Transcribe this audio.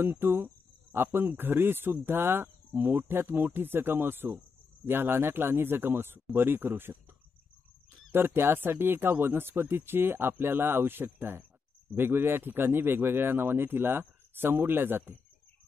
परंतु आपण घरीसुद्धा मोठ्यात मोठी जखम असो या लहानात लहानी जखम असो बरी करू शकतो. तर त्यासाठी एका वनस्पतीची आपल्याला आवश्यकता आहे. वेगवेगळ्या ठिकाणी वेगवेगळ्या नावाने तिला संबोधल्या जाते.